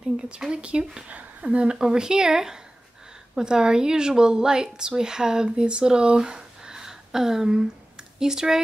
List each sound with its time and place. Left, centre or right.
0.4 s a woman's voice: right